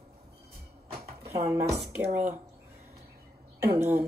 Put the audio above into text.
Put on mascara, and I'm done.